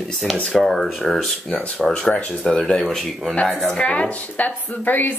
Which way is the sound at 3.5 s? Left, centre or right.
Centre.